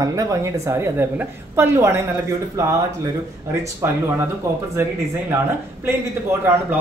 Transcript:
നല്ല ഭംഗിയുടെ സാരി. അതേപോലെ പല്ലുവാണെങ്കിൽ നല്ല ബ്യൂട്ടിഫുൾ ആയിട്ടുള്ളൊരു റിച്ച് പല്ലുവാണ്. അതും copper Jerry ഡിസൈനിലാണ്. Plane with border ആണ്.